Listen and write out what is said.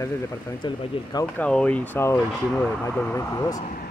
Del departamento del Valle del Cauca, hoy sábado 21 de mayo de 2022.